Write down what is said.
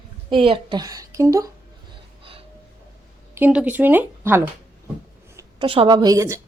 এই একটা, কিন্তু কিন্তু কিছুই নেই, ভালো তো স্বভাব হয়ে গেছে।